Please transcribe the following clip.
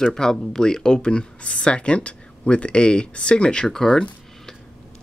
They're probably open second with a signature card.